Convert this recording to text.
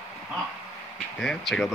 Yeah, check out the